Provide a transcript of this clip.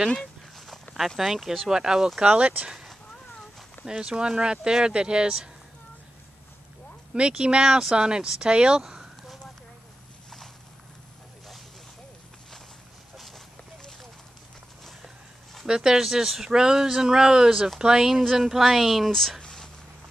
I think is what I will call it. There's one right there that has Mickey Mouse on its tail. But there's just rows and rows of planes and planes.